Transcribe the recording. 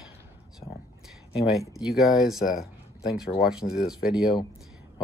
So anyway, you guys, thanks for watching this video.